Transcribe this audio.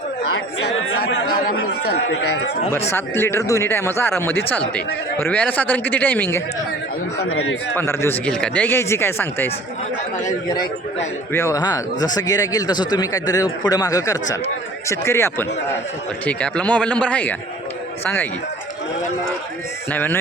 8, 7, 7 आराममध्ये चालते, काय अडचण. बरं, 7 लिटर दोन्ही टायमाचा आराममध्ये चालते. बरं, व्यायला साधारण किती टायमिंग आहे? अजून 15 दिवस. 15 दिवस घेईल का? द्या घ्यायची काय सांगतायस? मला गिराईक काय. हां, जसं गिऱ्हाईक येईल तसं तुम्ही काहीतरी पुढं मागं करचाल. शेतकरी आपण. बरं, ठीक आहे. आपला मोबाईल नंबर आहे का? सांगा की. 99 21. 99.